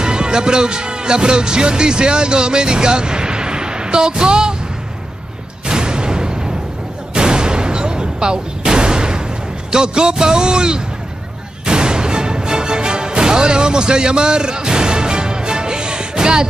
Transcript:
La producción dice algo, Doménica. Tocó Paul. Tocó Paul. Ahora vamos a llamar. Katy.